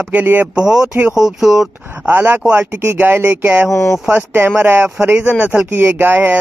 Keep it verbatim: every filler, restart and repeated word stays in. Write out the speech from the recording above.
आपके लिए बहुत ही खूबसूरत आला क्वालिटी की गाय लेके आया हूँ। फर्स्ट टाइमर है, फ्रीजन नस्ल की ये गाय है।